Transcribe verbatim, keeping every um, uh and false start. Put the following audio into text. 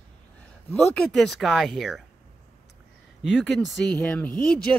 Look at this guy here. You can see him. He just